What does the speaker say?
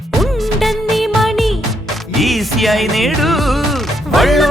ഉണ്ടെന്നീ മണി. ഈസിയായി നേടൂ. വള്ളു.